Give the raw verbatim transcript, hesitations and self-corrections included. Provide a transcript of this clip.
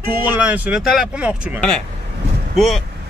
To'g'irlanishini talab qilmoqchiman. Mana bu.